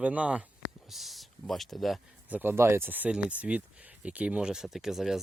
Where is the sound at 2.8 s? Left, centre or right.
Right.